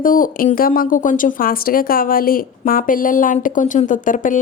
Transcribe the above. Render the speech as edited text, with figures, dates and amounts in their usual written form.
ఇంకా మాకు కొంచెం ఫాస్ట్గా కావాలి, మా పిల్లలు లాంటి కొంచెం తుత్తర పిల్లలు.